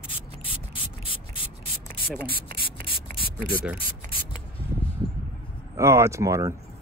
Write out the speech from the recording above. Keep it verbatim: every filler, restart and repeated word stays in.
They went. We're good there. Oh, it's modern.